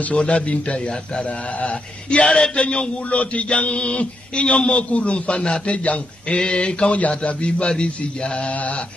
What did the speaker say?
Sola Binta Yatara. Yaare te ɲoŋ wuloo ti jaŋ, i ɲoŋ moo kuruŋ fanaŋ te jaŋ. Kaŋo jaata bi bari si jaa.